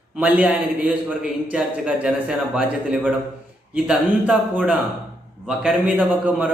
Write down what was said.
మళ్ళీ ఆయనకి నియోజకవర్గ ఇన్ఛార్జిగా జనసేన బాధ్యతలు ఇవ్వడం, ఇదంతా కూడా ఒకరి మీద ఒక మరో.